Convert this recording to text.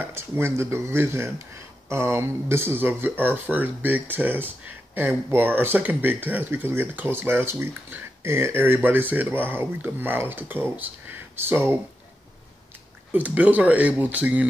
Win the division. This is our first big test, and well, our second big test, because we had the Colts last week, and everybody said about how we demolished the Colts. So if the Bills are able to,